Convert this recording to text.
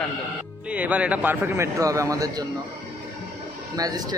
এবার এটা perfect metro হবে আমাদের জন্য। ম্যাজিস্ট্রেট।